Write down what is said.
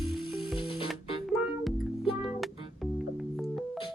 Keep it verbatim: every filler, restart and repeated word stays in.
(no speech)